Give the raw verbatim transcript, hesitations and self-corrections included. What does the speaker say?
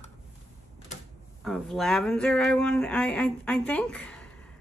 Of lavender, I want, I, I, I think.